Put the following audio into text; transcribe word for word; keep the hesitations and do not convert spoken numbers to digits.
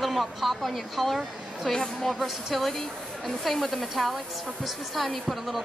Little more pop on your color, so you have more versatility. And the same with the metallics. For Christmas time, you put a little